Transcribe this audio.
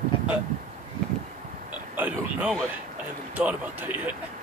I don't know. I haven't thought about that yet.